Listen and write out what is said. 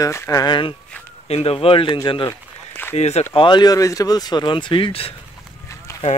And in the world in general is that all your vegetables were once weeds.